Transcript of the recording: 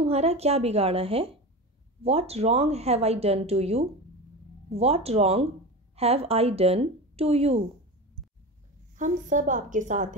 तुम्हारा क्या बिगाड़ा है? What wrong have I done to you? What wrong have I done to you? हम सब आपके साथ।